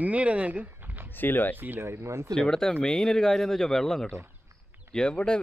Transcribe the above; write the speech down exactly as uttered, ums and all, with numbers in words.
പിന്നീട് ഞങ്ങൾക്ക് ശീലമായി. ശീലമായി, മനസ്സിലായി. പക്ഷെ ഇവിടുത്തെ മെയിൻ ഒരു കാര്യം എന്ന് വെച്ചാൽ വെള്ളം കേട്ടോ. എവിടെ.